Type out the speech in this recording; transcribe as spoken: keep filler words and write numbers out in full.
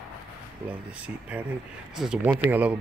Love the seat pattern. This is the one thing I love.